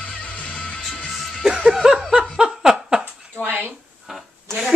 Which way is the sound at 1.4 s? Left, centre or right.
Centre.